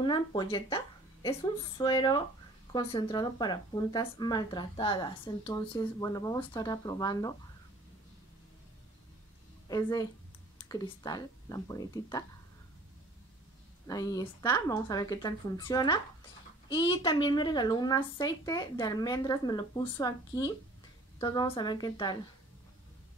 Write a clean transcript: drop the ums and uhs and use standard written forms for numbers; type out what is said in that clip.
Una ampolleta. Es un suero concentrado para puntas maltratadas. Entonces, bueno, vamos a estar probando. Es de cristal la ampolletita. Ahí está, vamos a ver qué tal funciona. Y también me regaló un aceite de almendras, me lo puso aquí. Entonces vamos a ver qué tal.